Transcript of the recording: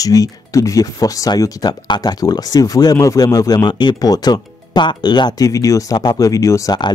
Tout vye fòs sa yo ki t ap atake w lan. Se vrèman, vrèman, vrèman enpòtan. Pa rate videyo sa, pa pran videyo sa.